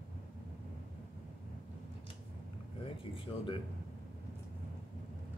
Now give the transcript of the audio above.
I think you killed it.